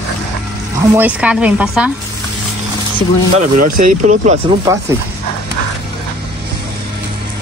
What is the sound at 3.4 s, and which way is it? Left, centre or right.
Speech, right.